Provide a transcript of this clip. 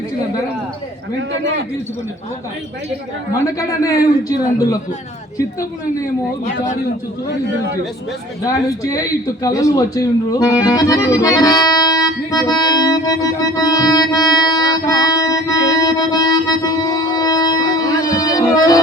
ఇచ్చిన ధనము వెంటనే తీసుకుని పోక మనకడనే ఉంచినందులకు చిత్తముననేమో విచారించుతూ నిద్రించి దానిచే ఇటు కలలు వచ్చేయుండు.